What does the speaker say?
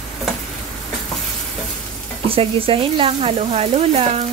Gisa-gisahin lang, halo-halo lang.